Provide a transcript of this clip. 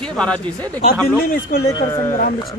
महाराज जी से, लेकिन हम लोग दिल्ली में इसको लेकर संग्राम।